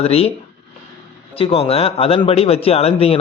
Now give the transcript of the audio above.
மாதிரி வச்சுக்கோங்க. அதன்படி வச்சு அளந்தீங்கன்னா.